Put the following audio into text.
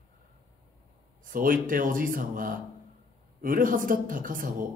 そう言っておじいさんは、売るはずだった傘を。